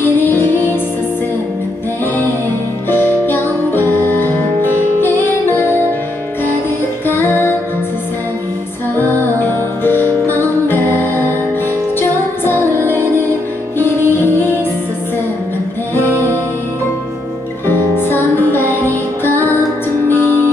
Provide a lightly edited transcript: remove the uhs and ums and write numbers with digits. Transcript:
일이 있었으면 해. 영과 일만 가득한 세상에서 뭔가 좀 설레는 일이 있었으면 해. Somebody come to me.